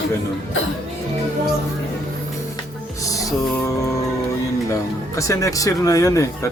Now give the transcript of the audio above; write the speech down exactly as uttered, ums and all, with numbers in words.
Ganun. So, yun lang. Kasi next year na yun eh.